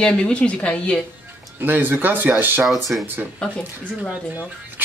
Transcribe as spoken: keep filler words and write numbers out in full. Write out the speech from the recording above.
Hear me, which means you can hear. No, it's because you are shouting too. Okay, is it loud enough?